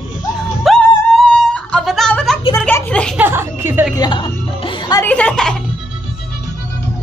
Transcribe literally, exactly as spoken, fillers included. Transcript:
अब बता, अब बता किधर गया, किधर गया, किधर गया? अरे इधर है।